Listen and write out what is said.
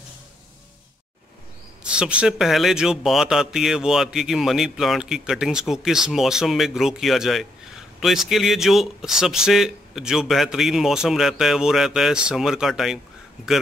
सबसे पहले जो बात आती है वो आती है कि मनी प्लांट की कटिंग्स को किस मौसम में ग्रो किया जाए। तो इसके लिए जो सबसे बेहतरीन मौसम रहता है वो रहता है समर का टाइम।